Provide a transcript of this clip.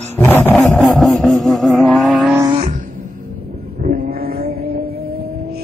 (no speech)